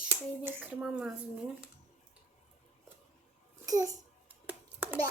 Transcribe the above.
Şurayı bir kırmam lazım benim. Kız.